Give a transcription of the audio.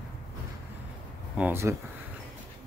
Hozir.